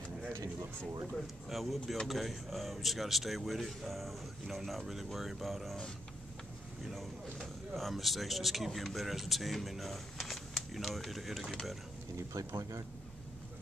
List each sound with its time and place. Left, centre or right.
1.2 s speech: centre
6.8 s speech: centre
12.2 s speech: right